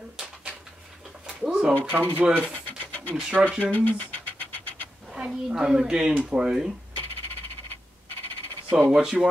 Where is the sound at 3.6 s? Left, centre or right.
Left.